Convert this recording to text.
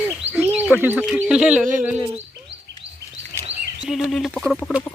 ले लो, ले लो, ले लो, ले लो, ले लो, पकड़ो, पकड़ो, पकड़ो।